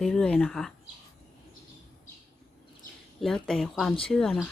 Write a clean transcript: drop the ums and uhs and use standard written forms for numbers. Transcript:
เรื่อยๆนะคะ แล้วแต่ความเชื่อนะคะ